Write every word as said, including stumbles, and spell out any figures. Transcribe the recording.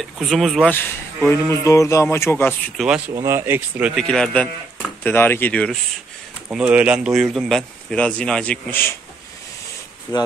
Kuzumuz var. Koyunumuz doğurdu ama çok az sütü var. Ona ekstra ötekilerden tedarik ediyoruz. Onu öğlen doyurdum ben. Biraz yine acıkmış. Biraz.